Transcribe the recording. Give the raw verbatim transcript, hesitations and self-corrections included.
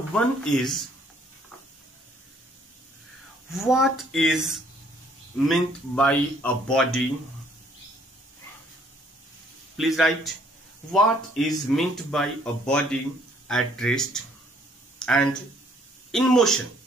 One is, what is meant by a body? Please write, what is meant by a body at rest and in motion?